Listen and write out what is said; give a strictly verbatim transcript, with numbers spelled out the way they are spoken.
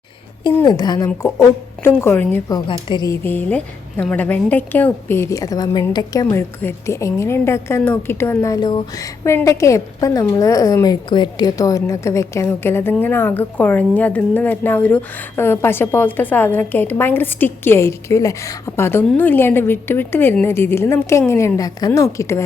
ഇന്നിതാ നമുക്ക് ഒട്ടും കുഴഞ്ഞു പോകാത്ത രീതിയിൽ നമ്മുടെ വെണ്ടയ്ക്ക ഉപ്പേരി അഥവാ വെണ്ടയ്ക്ക മെഴുക്ക് പുരട്ടി എങ്ങനെ ഉണ്ടാക്കാൻ നോക്കിയിട്ട് വന്നാലോ. വെണ്ടയ്ക്ക എപ്പം നമ്മൾ മെഴുക്ക് പുരട്ടിയോ തോരനൊക്കെ വെക്കാൻ നോക്കിയാൽ അതിങ്ങനെ ആകെ കുഴഞ്ഞ് അതിൽ നിന്ന് വരുന്ന ആ ഒരു പശ പോലത്തെ സാധനമൊക്കെ ആയിട്ട് ഭയങ്കര സ്റ്റിക്കി ആയിരിക്കും അല്ലേ. അപ്പോൾ അതൊന്നും ഇല്ലാണ്ട് വിട്ട് വിട്ട് വരുന്ന രീതിയിൽ നമുക്ക് എങ്ങനെ ഉണ്ടാക്കാൻ നോക്കിയിട്ട് വരാം.